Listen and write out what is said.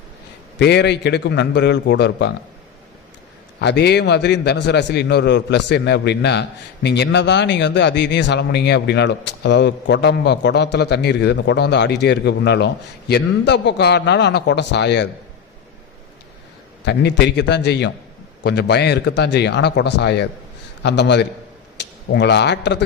பேரை கெடுக்கும் நண்பர்கள் கூட இருப்பாங்க. அதே மாதிரி இந்த தனுசு ராசியில் இன்னொரு ஒரு ப்ளஸ் என்ன அப்படின்னா, நீங்கள் என்ன தான் நீங்கள் வந்து அது இதையும் சலமுனீங்க அப்படின்னாலும், அதாவது குடத்தில் தண்ணி இருக்குது, அந்த குடம் வந்து ஆடிட்டே இருக்குது அப்படின்னாலும் எந்த பக்கம் ஆடினாலும் ஆனால் குடம் சாயாது. தண்ணி தெறிக்கத்தான் செய்யும், கொஞ்சம் பயம் இருக்கத்தான் செய்யும், ஆனால் குடம் சாயாது. அந்த மாதிரி உங்களை ஆட்டுறதுக்கு.